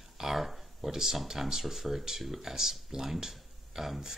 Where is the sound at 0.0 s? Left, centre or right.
Centre.